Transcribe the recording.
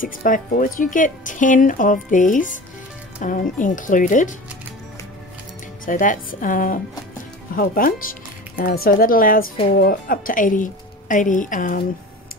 6x4s. You get 10 of these included. So that's a whole bunch. So that allows for up to 80